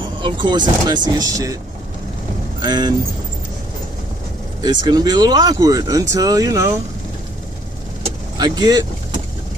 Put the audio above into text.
Of course, it's messy as shit. And it's gonna be a little awkward until, you know, I get